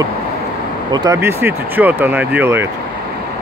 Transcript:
Вот объясните, что это она делает?